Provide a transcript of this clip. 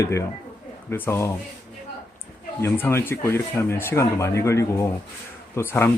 돼요. 그래서 영상을 찍고 이렇게 하면 시간도 많이 걸리고 또 사람.